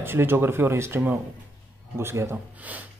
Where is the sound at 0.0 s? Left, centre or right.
Right.